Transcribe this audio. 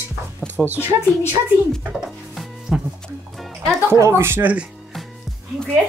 Hat Vorsicht. Ich rette ihn, ich rette ihn. Er hat doch Oh, wie schnell. Okay.